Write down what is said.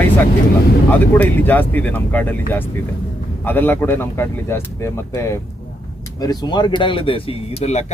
Rice ಹಾಕ್ತೀವಲ್ಲ, ಅದು ಕೂಡ ಇಲ್ಲಿ ಜಾಸ್ತಿ ಇದೆ, ನಮ್ಮ ಕಾಡಲ್ಲಿ ಜಾಸ್ತಿ ಇದೆ. ಅದೆಲ್ಲ ಕೂಡ ನಮ್ಮ ಕಾಡಲ್ಲಿ ಜಾಸ್ತಿ ಇದೆ. ಮತ್ತೆ ಬೇರೆ ಸುಮಾರು ಗಿಡಗಳಿದೆ. ಸಿ, ಇದ್ರ ಲೆಕ್ಕ.